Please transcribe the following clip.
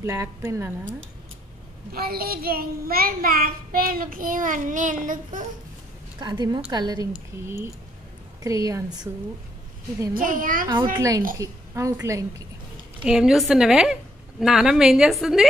Black pen అనా? మళ్ళీ drawing pen, black పెన్కి ఇవన్నీ ఎందుకు? అదేమో కలరింగ్కి, క్రేయాన్స్, ఇదేమో అవుట్లైన్కి. ఏం చూస్తున్నావే? నానమ్మ ఏం చేస్తుంది?